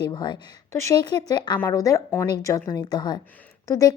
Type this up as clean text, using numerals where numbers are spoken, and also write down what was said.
হয়। তো সেই ক্ষেত্রে আমার ওদের অনেক যত্ন নিতে হয়। তো।